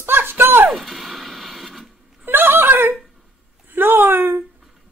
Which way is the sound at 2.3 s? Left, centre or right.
Right.